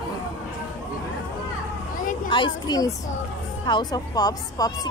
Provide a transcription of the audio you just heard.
Ice creams, house of pops.